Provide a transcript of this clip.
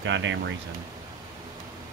Goddamn reason.